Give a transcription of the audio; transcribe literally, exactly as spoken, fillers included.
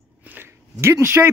Get in shape.